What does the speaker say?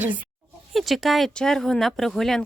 І чекаю чергу на прогулянку.